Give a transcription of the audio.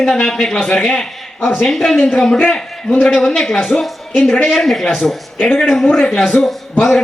ನಾಲ್ಕನೇ ಕ್ಲಾಸ್ವರೆಗೆ. ಅವ್ರು ಸೆಂಟ್ರಲ್ ನಿಂತ್ಕೊಂಡ್ಬಿಟ್ರೆ ಮುಂದ್ಗಡೆ ಒಂದನೇ ಕ್ಲಾಸು, ಹಿಂದ್ಗಡೆ ಎರಡನೇ ಕ್ಲಾಸು, ಎಡಗಡೆ ಮೂರನೇ ಕ್ಲಾಸು, ಬಲಗಡೆ.